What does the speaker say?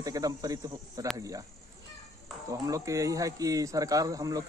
तक एकदम परित रह गया। तो हम लोग के यही है कि सरकार हम लोग।